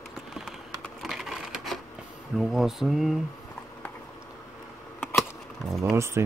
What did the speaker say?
요것은 넣을 수